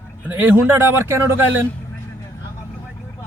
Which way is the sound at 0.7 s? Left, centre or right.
Right.